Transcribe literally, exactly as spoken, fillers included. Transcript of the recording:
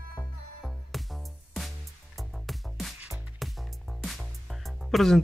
Prezentuje.